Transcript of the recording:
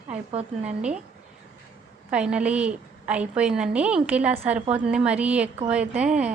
అయిపోతుందండి. ఫైనలీ అయిపోయిందండి. ఇంక ఇలా సరిపోతుంది, మరీ ఎక్కువ అయితే.